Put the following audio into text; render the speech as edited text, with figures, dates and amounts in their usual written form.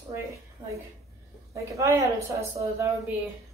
Right, like if I had a Tesla, that would be